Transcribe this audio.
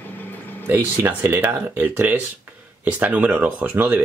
¿Veis? Sin acelerar, el 3 está en números rojos. No debe